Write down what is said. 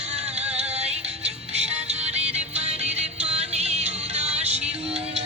রূপসাগরের পাড়ের পানে উদাসী।